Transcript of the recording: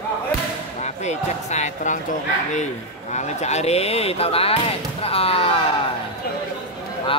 បាទពេលចិត្តខ្សែត្រង់ចូលមករីបាទលើចាក់រីទៅដែរត្រអបាទ។